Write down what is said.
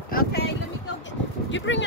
Okay, let me go get. You bring.